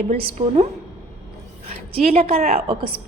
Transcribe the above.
table spoon, జీలకర్ర ఒక